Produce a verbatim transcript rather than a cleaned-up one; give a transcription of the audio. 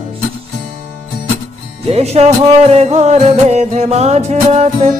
যে শহরে ঘর বেঁধে মাঝরাতে।